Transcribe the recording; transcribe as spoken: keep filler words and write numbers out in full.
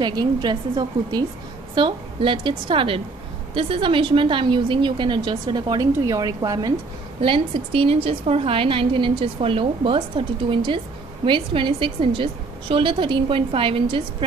Leggings, dresses or kurtis. So let's get started. This is a measurement I'm using. You can adjust it according to your requirement. Length sixteen inches for high, nineteen inches for low, bust thirty-two inches, waist twenty-six inches, shoulder thirteen point five inches.